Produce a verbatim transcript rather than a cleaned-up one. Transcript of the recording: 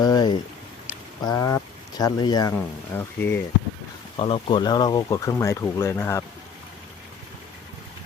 ย ปั๊บชัดหรือยัง โอเค พอเรากดแล้วเราก็กดเครื่องหมายถูกเลยนะครับ